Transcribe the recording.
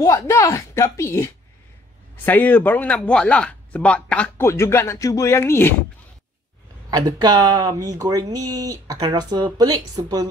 Buat dah, tapi saya baru nak buat lah sebab takut juga nak cuba yang ni. Adakah mi goreng ni akan rasa pelik?